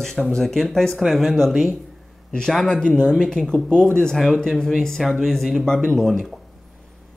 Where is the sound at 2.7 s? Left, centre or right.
Centre.